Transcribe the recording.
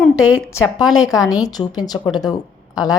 ఉంటే చెప్పాలే కానీ చూపించకూడదు. అలా.